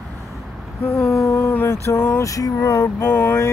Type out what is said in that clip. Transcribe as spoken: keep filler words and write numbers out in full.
Oh, that's all she wrote, boy.